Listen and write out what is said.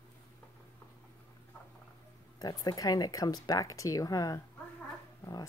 That's the kind that comes back to you, huh? Uh-huh.